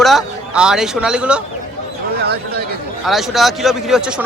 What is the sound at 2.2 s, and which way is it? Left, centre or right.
Speech, right.